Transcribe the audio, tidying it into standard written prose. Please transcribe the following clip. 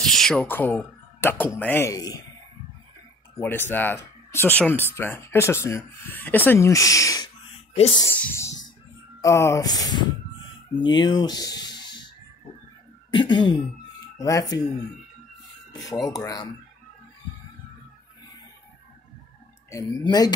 Shoko Takumei. What is that? Social it's a new it's a new laughing program. And